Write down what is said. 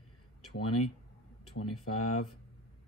20, 25.